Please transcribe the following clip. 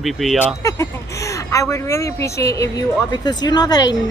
Y'all. I would really appreciate if you all, because you know that I